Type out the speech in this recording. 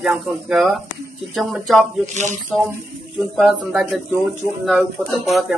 យ៉ាងធ្ងន់ធ្ងរ។ ជាចុងបញ្ចប់ យើងខ្ញុំសូមជូនពរសម្ដេចតេជោជួបនៅពុទ្ធពរទាំង